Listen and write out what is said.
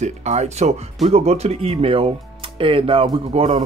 All right, so we're gonna go to the email and we can go on.